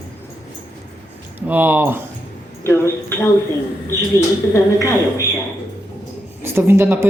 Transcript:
O, Doors closing. Drzwi zamykają się. Czy to winda na